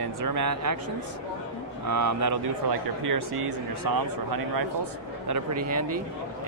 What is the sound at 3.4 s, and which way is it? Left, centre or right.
Speech, right.